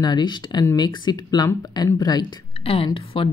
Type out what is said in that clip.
Nourished and makes it plump and bright. And for